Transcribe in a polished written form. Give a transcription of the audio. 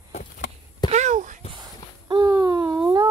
Ow. No.